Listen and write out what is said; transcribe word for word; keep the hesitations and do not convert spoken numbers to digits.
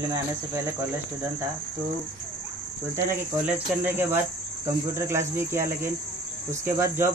में आने से पहले कॉलेज स्टूडेंट था, तो बोलते हैं ना कि कॉलेज करने के बाद कंप्यूटर क्लास भी किया, लेकिन उसके बाद जॉब।